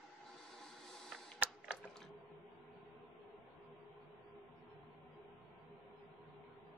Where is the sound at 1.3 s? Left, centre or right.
Centre.